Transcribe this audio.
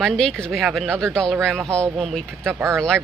Monday because we have another Dollarama haul when we picked up our library.